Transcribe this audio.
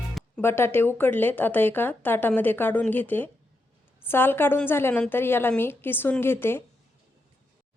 बटाटे उकडलेत, आता एका ताटामध्ये काढून घेते. साल काढून झाल्यानंतर याला मी किसून घेते.